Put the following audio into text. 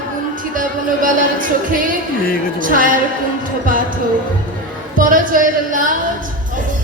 কুণ্ঠিতা বনবালার চোখে ছায়ার কুণ্ঠপাত হোক, পরাজয়ের লাজ।